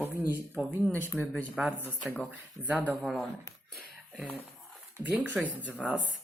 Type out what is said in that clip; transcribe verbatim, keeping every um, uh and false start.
Powinni, powinnyśmy być bardzo z tego zadowolone. Większość z Was